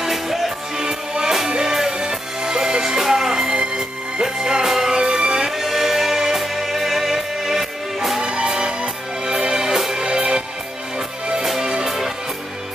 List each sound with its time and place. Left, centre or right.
0.0 s music: centre
0.7 s music: right
1.5 s music: centre
4.6 s music: centre
5.0 s music: centre
8.2 s music: right; by 10.4 s centre
11.8 s music: centre